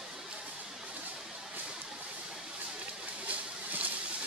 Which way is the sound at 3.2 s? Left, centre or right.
Right.